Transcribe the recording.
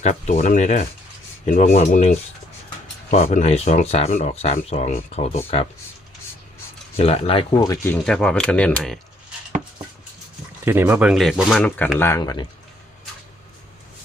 กลับตัวน้ำนี่เด้อเห็นว่างวดมื้อหนึง พ่อเพิ่นให้23มันออก32เข้าตัวกลับ นี่ละหลายคู่ก็จริง แต่พ่อเพิ่นก็เน้นให้ ที่นี่มาเบิ่งเลขบ่มาน้ำกันล่างบัดนี้